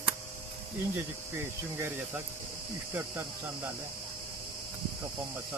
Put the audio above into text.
İncecik bir sünger yatak, 3-4 tane sandalye, kapanma.